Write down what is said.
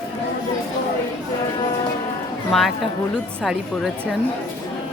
মা একটা হলুদ শাড়ি পরেছেন।